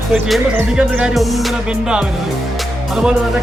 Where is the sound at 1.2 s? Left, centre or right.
Centre.